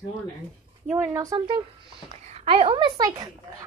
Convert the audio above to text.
Morning. You want to know something? I almost like.